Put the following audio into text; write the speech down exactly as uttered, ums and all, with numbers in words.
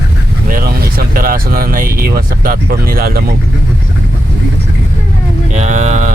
Merong isang peraso na naiiwan sa platform ni Lalamove. Kaya.